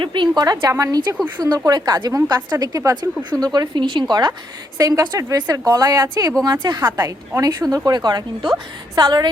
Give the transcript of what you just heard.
Print করা, জামার নিচে খুব সুন্দর করে কাজ এবং কাজটা দেখতে পাচ্ছেন খুব সুন্দর করে ফিনিশিং করা। সেম কাজটা ড্রেসের গলায় আছে এবং আছে হাতায়, অনেক সুন্দর করে করা কিন্তু। সালোয়ারের।